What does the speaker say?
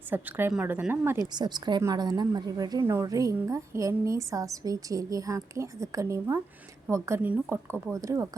Subscribe ಮಾಡೋದನ್ನು ಮರಿಬೇಡ್ರಿ. ನೋಡಿರಿ, ಹಿಂಗೆ ಎಣ್ಣೆ, ಸಾಸ್ವೆ, ಜೀರಿಗೆ ಹಾಕಿ ಅದಕ್ಕೆ ನೀವು ಒಗ್ಗರಣೆನೂ ಕೊಟ್ಕೋಬೋದು ರೀ. ಒಗ್ಗರಣೆ.